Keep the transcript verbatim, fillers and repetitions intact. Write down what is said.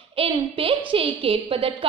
என் பேச்சை கேட்பதற்காக.